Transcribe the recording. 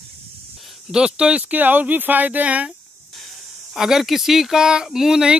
दोस्तों, इसके और भी फ़ायदे हैं। अगर किसी का मुंह नहीं